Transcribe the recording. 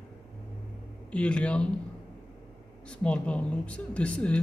Ileal small bowel loops. This is.